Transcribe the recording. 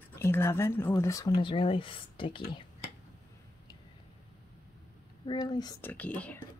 11. Oh, this one is really sticky. Really sticky.